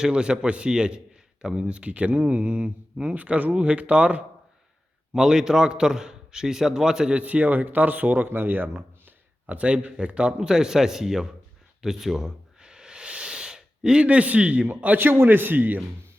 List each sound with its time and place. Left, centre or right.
0.0 s a man's voice: centre
5.1 s a man's voice: centre
7.1 s speech: right
9.6 s a man's voice: right; by 11.3 s centre
11.8 s a sound: centre; by 14.7 s right
14.7 s speech: right
14.9 s speech: right